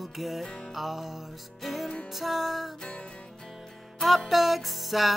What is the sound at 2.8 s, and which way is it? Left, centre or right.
Music, left.